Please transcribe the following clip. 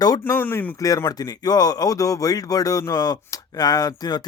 ಡೌಟ್ನು ನಿಮ್ಗೆ ಕ್ಲಿಯರ್ ಮಾಡ್ತೀನಿ. ಯೋ ಹೌದು, ವೈಲ್ಡ್ ಬರ್ಡು.